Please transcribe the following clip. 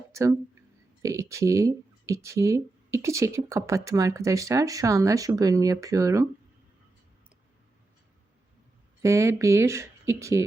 Yaptım ve 2 2 2 çekip kapattım arkadaşlar. Şu anda şu bölümü yapıyorum. Ve 1 2.